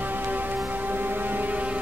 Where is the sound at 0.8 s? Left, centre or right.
Right.